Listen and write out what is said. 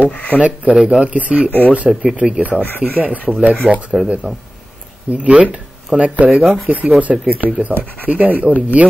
Connect करेगा किसी और सर्किटरी के साथ, ठीक है। इसको ब्लैक बॉक्स कर देता हूँ। ये गेट कनेक्ट करेगा किसी और सर्किटरी के साथ, ठीक है। और ये